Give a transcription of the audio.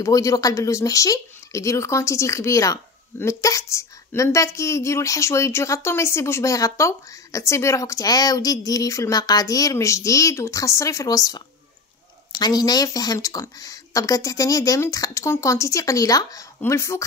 يبغوا يديروا قلب اللوز محشي، يديروا ال quantité الكبيرة من تحت، من بعد كي يديروا الحشوه يجوا يغطوا ما يصيبوش باه يغطوا، تصيبي روحك تعاودي ديري في المقادير من جديد وتخسري في الوصفة. راني هنايا فهمتكم. الطبقة التحتانيه دائما تكون quantité قليله ومن الفوق.